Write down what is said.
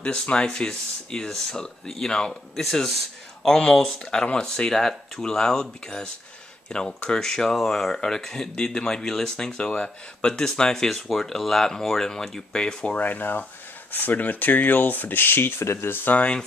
This knife is you know, this is almost, I don't want to say that too loud because, you know, Kershaw or other they might be listening. So, but this knife is worth a lot more than what you pay for right now. For the material, for the sheet, for the design,